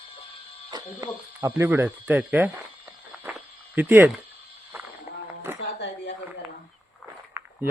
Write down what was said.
आपले कुठे आहेत? तिथे आहेत काय? किती आहेत? सात आहेत या.